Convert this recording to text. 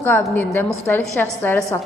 Müqabilində müxtəlif şəxslərə satılıb.